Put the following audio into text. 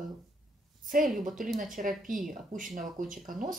Целью ботулинотерапии опущенного кончика носа